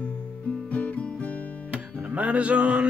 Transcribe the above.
And a man is on.